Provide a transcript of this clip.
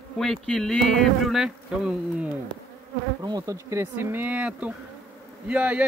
Com equilíbrio, né? Que é um promotor de crescimento. E aí a